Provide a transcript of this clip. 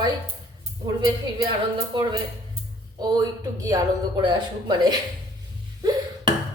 সবাই ঘুরবে ফিরবে, আনন্দ করবে, ও একটু গিয়ে আনন্দ করে আসুক মানে।